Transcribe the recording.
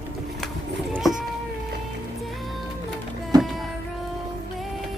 Ayan guys.